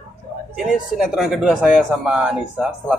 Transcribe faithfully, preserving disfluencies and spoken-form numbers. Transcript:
Ini sinetron kedua saya sama Anissa setelah.